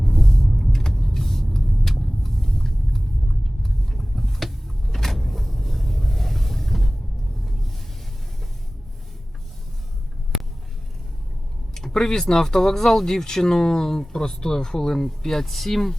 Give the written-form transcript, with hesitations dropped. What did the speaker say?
Привіз на автовокзал дівчину, простояв хвилин 5-7.